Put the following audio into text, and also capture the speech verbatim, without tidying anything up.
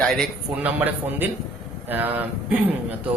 Direct phone নাম্বারে phone দিন। আহ, তো।